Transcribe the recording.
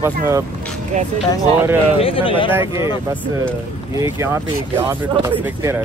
बस और तुम्हें पता है कि बस ये एक यहाँ पे, एक यहाँ पे, तो बस देखते रहे।